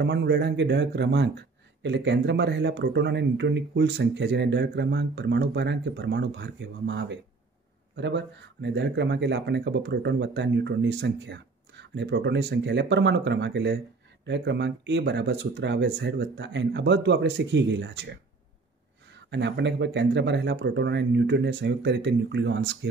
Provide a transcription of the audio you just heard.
પરમાણુ દળાંક કે દળ ક્રમાંક એટલે કેન્દ્રમાં રહેલા પ્રોટોન અને ન્યુટ્રોનની કુલ સંખ્યા, જેને દળ ક્રમાંક, પરમાણુ ભારાંક કે પરમાણુ ભાર કહેવામાં આવે, બરાબર. અને દળ ક્રમાંક એટલે આપણને ખબર પ્રોટોન વત્તા ન્યુટ્રોનની સંખ્યા, અને પ્રોટોનની સંખ્યા એટલે પરમાણુ ક્રમાંક, એટલે દળ ક્રમાંક એ બરાબર સૂત્ર આવે ઝેડ વત્તા એન. આ બધું આપણે શીખી ગયેલા છે. અને આપણને ખબર કેન્દ્રમાં રહેલા પ્રોટોન અને ન્યુટ્રોનને સંયુક્ત રીતે ન્યુક્લિયોન્સ કહેવાય.